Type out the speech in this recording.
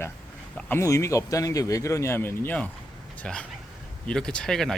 아무 의미가 없다는 게 왜 그러냐면요. 자, 이렇게 차이가 나.